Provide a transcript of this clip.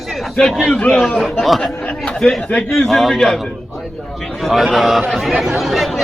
800 lira. 820 geldi. Hayda.